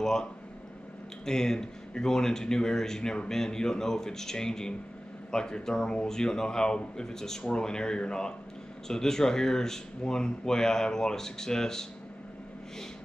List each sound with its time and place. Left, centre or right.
0.0 s speech: centre